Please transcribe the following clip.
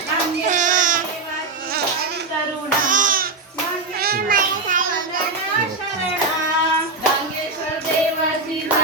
गांगेश्वर देवाची झाली करुणा, गांगेश्वर शरणा. गांगेश्वर देवाची.